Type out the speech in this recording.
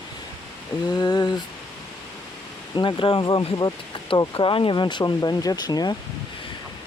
Nagrałem wam chyba TikToka, nie wiem, czy on będzie, czy nie.